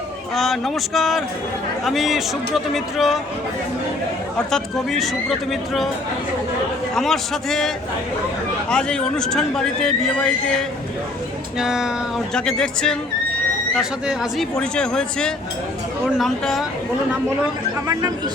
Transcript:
নমস্কার, আমি সুব্রত মিত্র, অর্থাৎ কবি সুব্রত মিত্র। আমার সাথে আজ এই অনুষ্ঠান বাড়িতে, বিয়ে বাড়িতে যাকে দেখছেন তার সাথে আজই পরিচয় হয়েছে। ওর নামটা বলো, নাম বলো। আমার নাম।